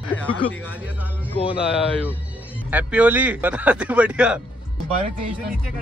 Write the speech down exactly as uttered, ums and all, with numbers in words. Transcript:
कौन आया है? हैप्पी होली बता दे बढ़िया।